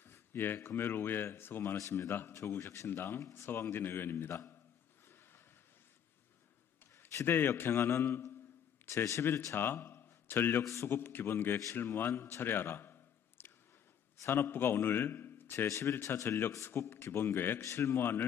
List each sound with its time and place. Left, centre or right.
0.0 s speech: left
1.8 s speech: left
2.9 s speech: left
3.2 s speech: left
3.4 s speech: left
7.2 s a man's voice: left
9.6 s a man's voice: left
10.7 s speech: left
11.0 s a man's voice: left
15.5 s speech: left
16.5 s speech: left
17.6 s speech: left